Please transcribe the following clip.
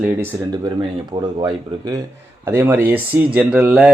Ladies ரெண்டு பேருமே நீங்கள் போகிறதுக்கு வாய்ப்பு இருக்குது. அதே மாதிரி எஸ்சி ஜென்ரலில்.